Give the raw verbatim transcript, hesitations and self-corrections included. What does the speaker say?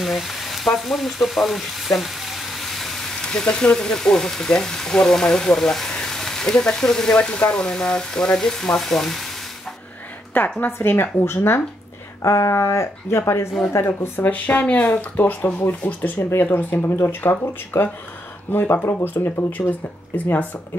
Посмотрим, что получится. Сейчас начну разогревать. Ой, господи, горло мое, горло. Я сейчас начну разогревать макароны на сковороде с маслом. Так, у нас время ужина. Я порезала тарелку с овощами. Кто что будет кушать, точнее, я тоже съем помидорчика, огурчика. Ну и попробую, что у меня получилось из мяса.